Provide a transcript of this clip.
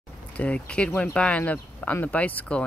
The kid went by on the bicycle.